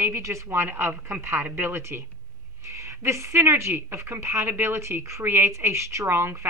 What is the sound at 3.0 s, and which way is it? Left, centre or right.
Speech, right.